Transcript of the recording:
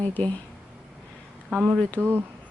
이게 아무래도.